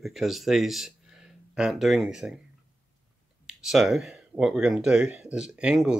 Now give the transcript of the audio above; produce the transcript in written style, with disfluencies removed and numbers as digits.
because these aren't doing anything. So what we're going to do is angle